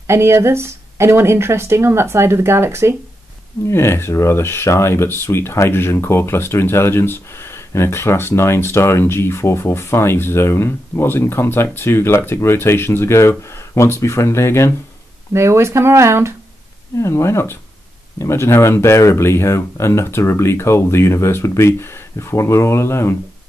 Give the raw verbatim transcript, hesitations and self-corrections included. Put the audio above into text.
Any others? Anyone interesting on that side of the galaxy? Yes, a rather shy but sweet hydrogen core cluster intelligence in a Class nine star in G four four five zone. Was in contact two galactic rotations ago. Wants to be friendly again. They always come around. Yeah, and why not? Imagine how unbearably, how unutterably cold the universe would be if one were all alone.